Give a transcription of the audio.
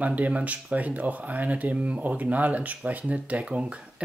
Man dementsprechend auch eine dem Original entsprechende Deckung.